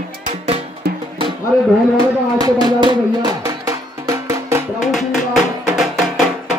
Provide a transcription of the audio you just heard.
अरे ढोल वाले तो आज तो बजा दो भैया। प्रभु श्री राम।